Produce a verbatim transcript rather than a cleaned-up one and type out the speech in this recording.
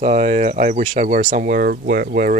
I, I wish I were somewhere where, where.